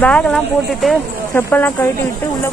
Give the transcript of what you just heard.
பேக்கெல்லாம் போட்டுட்டு செப்பெல்லாம் கழட்டி விட்டு உள்ளே.